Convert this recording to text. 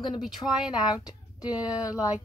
I'm going to be trying out the